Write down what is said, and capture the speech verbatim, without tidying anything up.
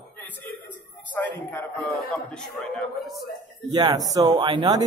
Yeah, it's, it's exciting kind of uh, competition right now. Yeah, so I noticed.